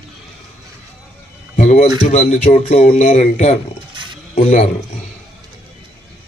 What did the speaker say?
భగవంతుడు అన్ని చోట్ల ఉన్నారంటారు, ఉన్నారు.